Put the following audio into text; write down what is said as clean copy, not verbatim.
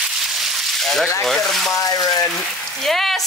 Lekker, hoor. Lekker, Myron. Yes!